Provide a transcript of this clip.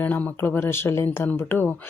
ಮಕ್ಕಳು ಬರೋಷ್ಟರಲ್ಲಿ ಅಂತ ಅಂದ್ಬಿಟ್ಟು.